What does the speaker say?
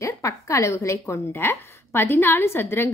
பக்க அளவுகளை கொண்ட 14 சதுரங்கள்.